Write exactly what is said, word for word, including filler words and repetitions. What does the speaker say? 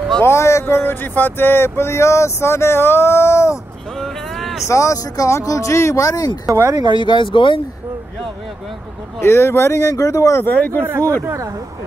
Waheguru Ji Fateh, Baliyo Soneho. Sashika, Uncle G, wedding. Wedding, are you guys going? Yeah, we are going to Gurdwara. Yeah, wedding in Gurdwara, very good food.